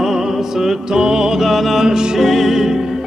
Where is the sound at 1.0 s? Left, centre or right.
Centre.